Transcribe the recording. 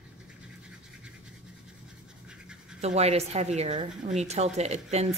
The white is heavier. When you tilt it, it thins